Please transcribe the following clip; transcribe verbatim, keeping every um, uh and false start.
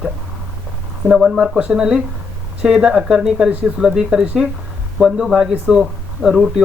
ಇನ್ನು one mark ಕ್ವಶನಲ್ಲಿ ಛೇದ ಅಕರಣೀಕರಿಸಿ ಸುಲಭೀಕರಿಸಿ ಒಂದು ಭಾಗಿಸು ರೂಟ್.